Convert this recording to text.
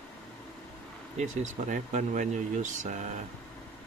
This is what happens when you use.